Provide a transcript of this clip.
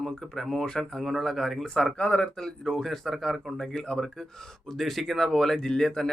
നമുക്ക് പ്രമോഷൻ അങ്ങനെയുള്ള കാര്യങ്ങൾ സർക്കാർ തലത്തിൽ രോഹിണി നക്ഷത്രക്കാർക്കുണ്ടെങ്കിൽ അവർക്ക് ഉദ്ദേശിക്കുന്ന പോലെ ജില്ലയിൽ തന്നെ.